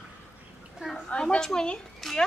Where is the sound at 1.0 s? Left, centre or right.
Centre.